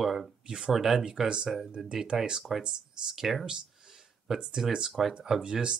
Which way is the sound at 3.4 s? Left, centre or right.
Centre.